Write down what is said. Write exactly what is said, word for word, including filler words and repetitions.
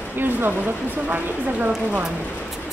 I już znowu zakłusowanie i zagalopowanie.